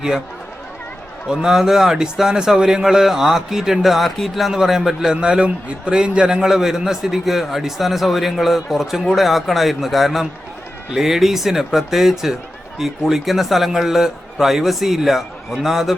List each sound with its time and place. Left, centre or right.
1.3 s a man's voice: centre
5.1 s a man's voice: right
6.5 s a man's voice: centre